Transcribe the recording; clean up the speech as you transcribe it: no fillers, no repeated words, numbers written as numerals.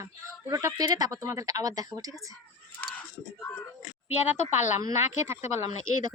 পুরোটা পেরে তারপর তোমাদেরকে আবার দেখাবো, ঠিক আছে? পেয়ারা তো পারলাম না, খেয়ে থাকতে পারলাম না। এই দেখো।